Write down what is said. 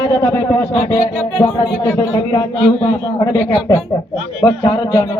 જતા ભાઈ ટોસ માટે જો આપણા જીતેશભાઈ કવિરાજ, ચિહુબા અને બે કેપ્ટન, બસ ચાર જ જણ.